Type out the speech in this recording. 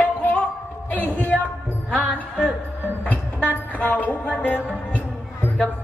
โคไอเฮียมหานศึก นั่นเขาพนึก กับ